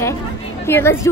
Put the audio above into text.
Here, let's do.